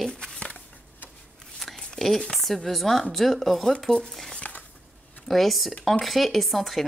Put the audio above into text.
Et ce besoin de repos. Vous voyez, ancré et centré.